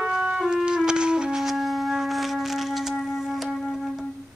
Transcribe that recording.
(no speech)